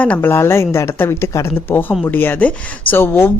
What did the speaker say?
நம்மளால் இந்த இடத்த விட்டு கடந்து போக முடியாது. ஸோ.